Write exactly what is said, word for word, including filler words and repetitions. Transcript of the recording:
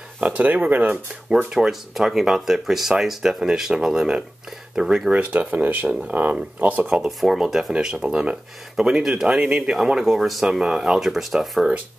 Uh, today we're going to work towards talking about the precise definition of a limit, the rigorous definition, um, also called the formal definition of a limit. But we need to, I need to, I want to go over some uh, algebra stuff first.